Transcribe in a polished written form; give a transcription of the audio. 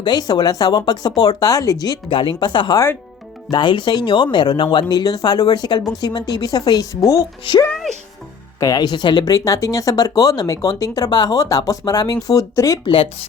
Guys, sa walang sawang pagsuporta, legit, galing pa sa heart. Dahil sa inyo, meron ng 1 million followers si Kalbong Seaman TV sa Facebook. Sheesh! Kaya isi-celebrate natin yan sa barko na may konting trabaho tapos maraming food trip. Let's